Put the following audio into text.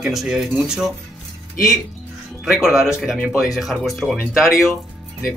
Que nos ayudáis mucho. Y recordaros que también podéis dejar vuestro comentario de